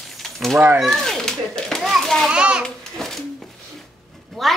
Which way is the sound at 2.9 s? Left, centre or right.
Centre.